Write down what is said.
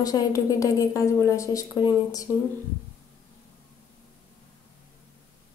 বাসায় টুকিটাকি কাজগুলো শেষ করে নিচ্ছি।